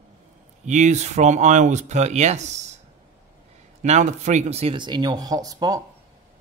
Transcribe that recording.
Use from, I always put yes. Now the frequency that's in your hotspot.